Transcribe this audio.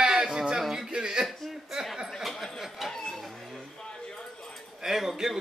She telling you get it. I ain't gonna give it.